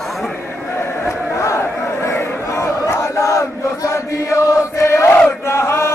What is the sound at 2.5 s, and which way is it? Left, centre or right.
Chant, left.